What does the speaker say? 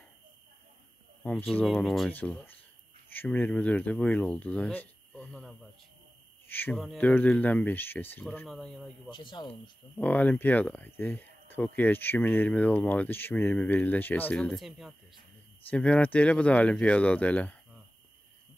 Hamısı cavan oyunçular. 2024-də bu il oldu da. Ondan əvvəlki. 4 ildən bir keçirilir. Koronadan yana yuva. Keçən olmuşdu. O olimpiyada idi. Tokyo 2020-də olmalıydı, 2021 ildə keçirildi. Çempionat deyirsən. Çempionat deyil, bu da olimpiyadadır elə.